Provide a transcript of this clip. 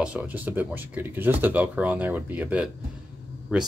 Also, just a bit more security, because just the Velcro on there would be a bit risky.